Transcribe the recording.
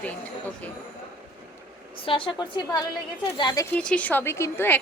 Print. ওকে, so আশা করছি ভালো লেগেছে। যা দেখিয়েছি সবই কিন্তু।